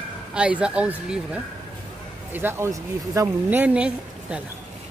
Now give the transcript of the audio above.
Ah, eza 11 livres, eza 11 livres, eza monene. Tala.